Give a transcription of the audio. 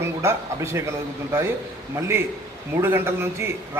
కూడా అభిషేకాలు జరుగుతుంటాయి. మళ్ళీ 3 గంటల నుంచి.